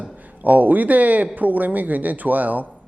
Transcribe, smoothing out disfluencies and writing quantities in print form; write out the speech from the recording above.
의대 프로그램이 굉장히 좋아요.